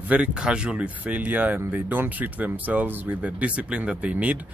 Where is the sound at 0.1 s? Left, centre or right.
Centre.